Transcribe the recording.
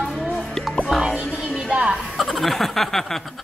Goreng ini imida.